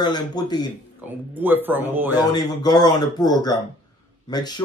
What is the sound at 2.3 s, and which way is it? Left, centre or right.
Speech, centre.